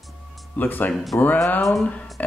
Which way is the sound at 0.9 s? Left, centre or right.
Centre.